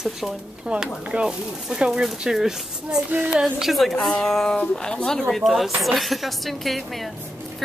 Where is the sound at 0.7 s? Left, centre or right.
Right.